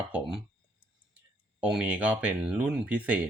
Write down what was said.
ผม องค์นี้ก็เป็นรุ่นพิเศษ